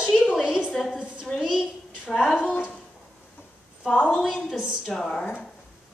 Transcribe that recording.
She believes that the three traveled following the star.